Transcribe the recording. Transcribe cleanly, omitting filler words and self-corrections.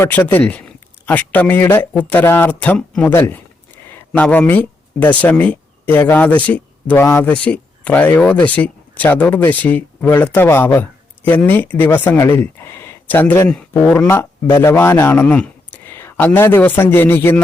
പക്ഷത്തിൽ അഷ്ടമിയുടെ ഉത്തരാർദ്ധം മുതൽ നവമി, ദശമി, ഏകാദശി, ദ്വാദശി, ത്രയോദശി, ചതുർദശി, വെളുത്തവാവ് എന്നീ ദിവസങ്ങളിൽ ചന്ദ്രൻ പൂർണ്ണ ബലവാനാണെന്നും അന്നേ ദിവസം ജനിക്കുന്ന